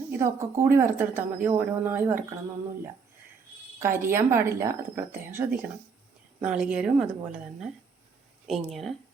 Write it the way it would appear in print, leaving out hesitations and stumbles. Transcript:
ഇതൊക്കെ കൂടി വറുത്തെടുത്താൽ മതി, ഓരോന്നായി വറുക്കണമെന്നൊന്നുമില്ല. കരിയാൻ പാടില്ല, അത് പ്രത്യേകം ശ്രദ്ധിക്കണം. നാളികേരവും അതുപോലെ തന്നെ ഇങ്ങനെ.